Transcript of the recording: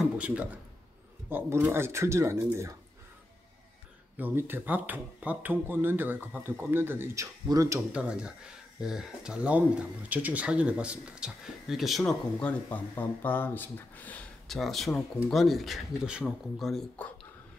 한번 보겠습니다. 물을 아직 틀지를 않았네요. 요 밑에 밥통 꽂는 데가 있고 밥통 꼽는 데도 있죠. 물은 좀 이따가 이제 잘 나옵니다. 물은 저쪽에 확인해 봤습니다. 자, 이렇게 수납 공간이 빰빰빰 있습니다. 자, 수납 공간이 이렇게, 여기도 수납 공간이 있고.